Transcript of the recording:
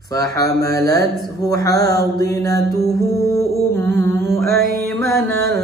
فحملته حاضنته أم أيمن.